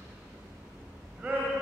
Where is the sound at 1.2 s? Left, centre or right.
Centre.